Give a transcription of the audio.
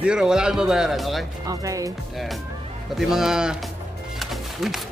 Zero, wala kang babayaran, okay? Okay. Ayan. Pati mga... Uy!